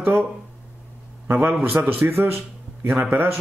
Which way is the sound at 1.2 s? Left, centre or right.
Right.